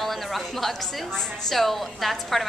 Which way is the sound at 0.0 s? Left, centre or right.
Centre.